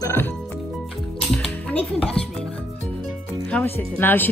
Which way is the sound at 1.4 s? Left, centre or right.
Centre.